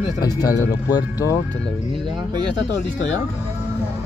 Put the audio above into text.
Ahí está el aeropuerto, está la avenida. Pero ya está todo listo ya.